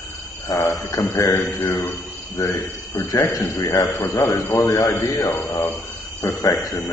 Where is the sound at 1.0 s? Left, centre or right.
Left.